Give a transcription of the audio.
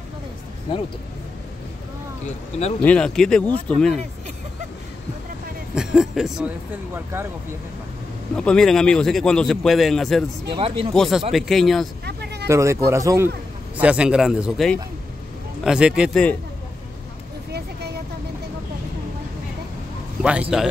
Naruto. Naruto. Mira, aquí es de gusto, mira. No, este es igual cargo, fíjese. No, pues miren, amigos, es que cuando se pueden hacer cosas pequeñas, pero de corazón, se hacen grandes, ¿ok? Así que este... Y fíjese que yo también tengo perrito igual que usted. Ahí está.